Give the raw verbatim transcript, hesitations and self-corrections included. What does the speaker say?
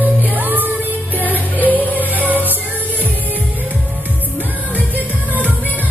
여자니까 이해해주길.